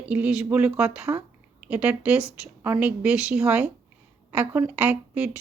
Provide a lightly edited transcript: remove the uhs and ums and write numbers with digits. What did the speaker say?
ইলিশ বলে কথা, এটা টেস্ট অনেক বেশি হয়। এখন এক পিঠ।